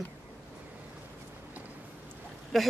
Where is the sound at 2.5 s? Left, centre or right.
Centre.